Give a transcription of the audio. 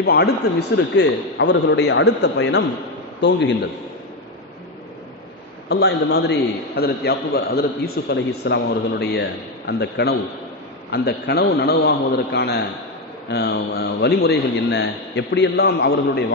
இப்போ அடுத்து மிஸ்ருக்கு அவர்களுடைய அடுத்த பயணம் துவங்குகின்றது. அல்லாஹ் இந்த மாதிரி ஹதரத் யாக்கூப், ஹதரத் யூசுப் அலைஹிஸ்ஸலாம் அவர்களுடைய அந்த கனவு நனவாகுவதற்கான வழிமுறைகள் என்ன, எப்படியெல்லாம் அவர்களுடைய